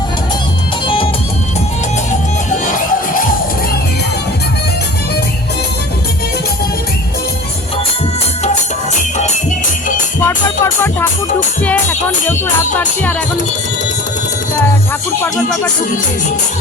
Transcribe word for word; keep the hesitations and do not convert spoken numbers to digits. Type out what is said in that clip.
পরপর পরপর ঠাকুর ঢুকছে এখন, যেহেতু রাত বাড়ছে আর এখন ঠাকুর পরপর পরপর ঢুকছে।